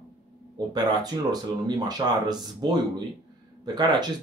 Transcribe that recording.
operațiunilor, să le numim așa, a războiului, pe care acest